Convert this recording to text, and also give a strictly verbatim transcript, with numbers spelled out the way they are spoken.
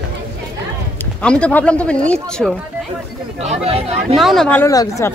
আমি তো ভাবলাম তুমি নিচ্ছ, নাও না, ভালো লাগছে।